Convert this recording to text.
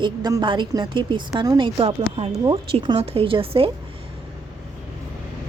એકદમ બારીક નથી પીસવાનું, નહીં તો આપણો હાંડવો ચીકણો થઈ જશે.